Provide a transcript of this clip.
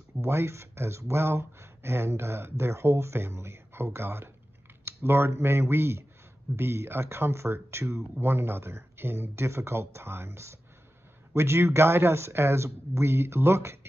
wife as well, and their whole family, O God. Lord, may we be a comfort to one another in difficult times. Would you guide us as we look